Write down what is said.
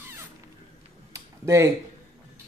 They.